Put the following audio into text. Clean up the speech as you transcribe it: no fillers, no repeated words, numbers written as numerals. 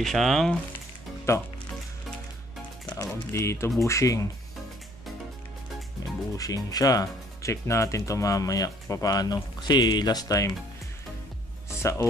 Siyang ito. Tawag dito bushing. May bushing siya. Check natin to mamaya paano. Kasi last time sa